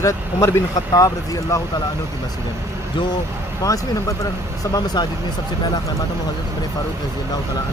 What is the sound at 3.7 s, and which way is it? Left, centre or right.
Speech, left.